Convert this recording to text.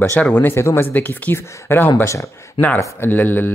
بشر، والناس هذوما زاد كيف كيف راهم بشر. نعرف.